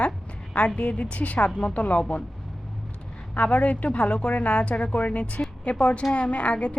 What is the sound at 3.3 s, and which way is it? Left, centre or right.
Speech, left.